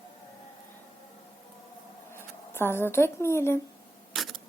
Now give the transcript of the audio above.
Fazla dökmeyelim.